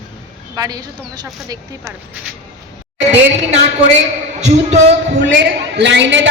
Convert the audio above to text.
বাড়ি এসে তোমরা সবটা দেখতেই পারবে। দেরি না করে জুতো খুলে লাইনে।